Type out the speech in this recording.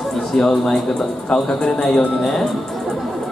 石をうまいこと顔隠れないようにね。